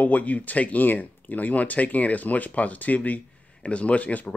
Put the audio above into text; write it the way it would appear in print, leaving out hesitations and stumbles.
What you take in. You want to take in as much positivity and as much inspiration.